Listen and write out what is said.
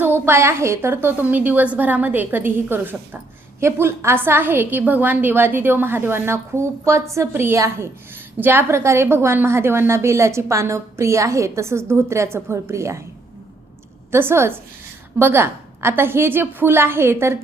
जो उपाय आहे तर तो तुम्ही दिवसभरामध्ये कधीही करू शकता. हे फूल असं आहे की भगवान देवाधिदेव महादेवांना खूपच प्रिय आहे. ज्या प्रकारे भगवान महादेवांना बेलाची पानं प्रिय आहे, तसंच धोत्र्याचं फळ प्रिय आहे. तसंच बघा, आता हे जे फूल आहे तर.